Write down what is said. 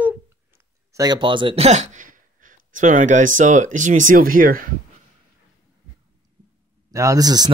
So I can pause it. Spin around, guys. So as you can see over here, now this is snow.